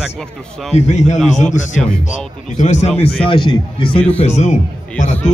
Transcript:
Que vem realizando sonhos. Então essa é a mensagem de Sandro Pezão para todos.